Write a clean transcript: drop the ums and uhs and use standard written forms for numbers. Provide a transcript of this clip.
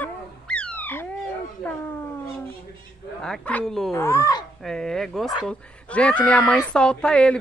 Eita! Aqui o louro. É, gostoso. Gente, minha mãe solta ele.